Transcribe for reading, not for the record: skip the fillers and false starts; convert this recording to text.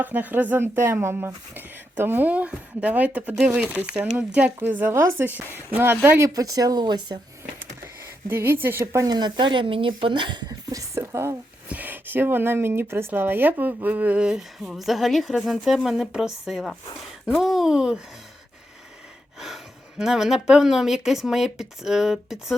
Пахне хризантемами. Тому давайте подивитися. Ну, дякую за ласощі. Ну, а далі почалося. Дивіться, що пані Наталя мені присилала. Що вона мені прислала? Я б взагалі хризантеми не просила. Ну, напевно, якесь моє.